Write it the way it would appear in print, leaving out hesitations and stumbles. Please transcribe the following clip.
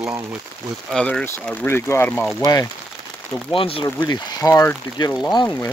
Along with others, I really go out of my way. The ones that are really hard to get along with.